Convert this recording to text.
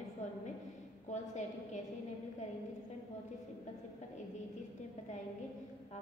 Phone में call setting कैसे enable करेंगे। तो फ्रेंड बहुत ही simple simple easy easy step बताएंगे।